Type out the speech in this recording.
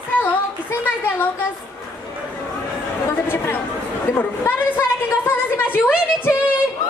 Você é louco, sem mais delongas. Vou repetir pra ela. Demorou. Barulhos para quem gostou das imagens de Winity!